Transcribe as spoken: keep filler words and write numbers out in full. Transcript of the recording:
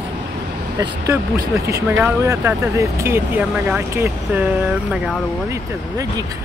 Ez több busznak is megállója, tehát ezért két ilyen megáll, két megálló van itt, ez az egyik.